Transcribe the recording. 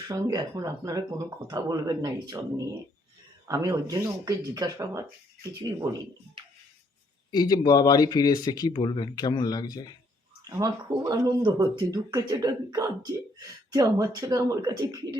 সঙ্গে এখন আপনারা কোনো কথা বলবেন না এইসব নিয়ে। আমি ওর জন্য ওকে জিজ্ঞাসাবাদ কিছুই বলিনি। এই যে বাড়ি ফিরে এসেছে, কি বলবেন, কেমন লাগছে? আমার খুব আনন্দ হচ্ছে, দুঃখের যেটা আমি কাঁদছি যে আমার ছেলে আমার কাছে ফিরে।